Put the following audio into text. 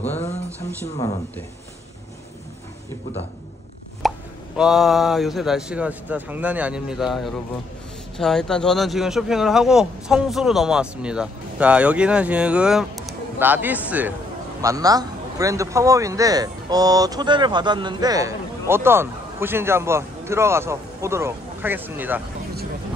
30만원대. 이쁘다. 와, 요새 날씨가 진짜 장난이 아닙니다, 여러분. 자, 일단 저는 지금 쇼핑을 하고 성수로 넘어왔습니다. 자, 여기는 지금 라디스 맞나? 브랜드 팝업인데 초대를 받았는데 어떤 곳인지 한번 들어가서 보도록 하겠습니다.